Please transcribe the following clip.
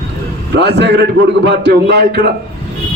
రాజశేఖర రెడ్డి కొడుకు పార్టీ ఉందా ఇక్కడ?